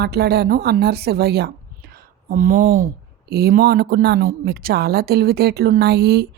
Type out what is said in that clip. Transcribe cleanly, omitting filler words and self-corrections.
మాట్లాడాను అన్నారు శివయ్య. అమ్మో, ఏమో అనుకున్నాను, మీకు చాలా తెలివితేటలున్నాయి.